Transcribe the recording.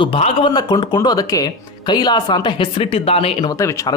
ಭಾಗವನ್ನ ಕೊಂಡುಕೊಂಡು ಅದಕ್ಕೆ ಕೈಲಾಸ ಅಂತ ಹೆಸರಿಟ್ಟಿದ್ದಾನೆ ಎನ್ನುವಂಥ ವಿಚಾರ.